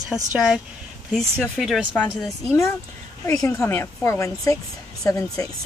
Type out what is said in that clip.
Test drive, please feel free to respond to this email, or you can call me at 416-766.